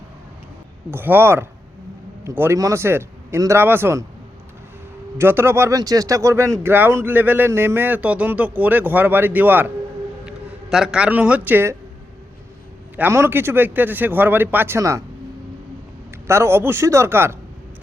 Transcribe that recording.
ঘর গরিব মানুষের ইন্দিরা আবাসন, যতটা পারবেন চেষ্টা করবেন গ্রাউন্ড লেভেলে নেমে তদন্ত করে ঘর বাড়ি দেওয়ার। তার কারণ হচ্ছে এমন কিছু ব্যক্তি আছে সে ঘর বাড়ি পাচ্ছে না, তার অবশ্যই দরকার।